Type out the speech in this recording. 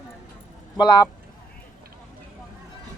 บ่หลับ